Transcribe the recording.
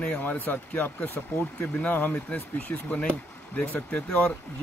हमारे साथ किया। आपके सपोर्ट के बिना हम इतने स्पीशीज को नहीं देख सकते थे। और।